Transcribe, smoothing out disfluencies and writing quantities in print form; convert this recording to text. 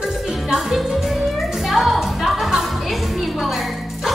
See nothing in your ear? No, Doppelhaus is me and Willard.